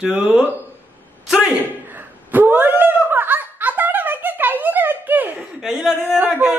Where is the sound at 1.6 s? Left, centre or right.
Right.